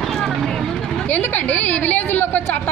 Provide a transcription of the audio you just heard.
ఎందుకండి ఈ విలేజ్లోకి వచ్చి అట్ట?